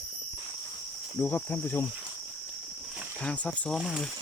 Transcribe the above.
ดูครับท่านผู้ชม ทางซับซ้อนมากเลย